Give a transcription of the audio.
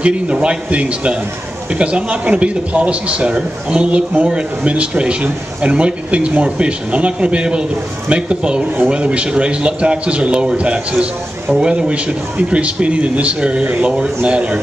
Getting the right things done. Because I'm not going to be the policy setter. I'm going to look more at administration and make things more efficient. I'm not going to be able to make the vote on whether we should raise taxes or lower taxes, or whether we should increase spending in this area or lower it in that area.